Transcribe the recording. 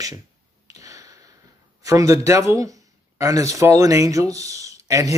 From the devil and his fallen angels and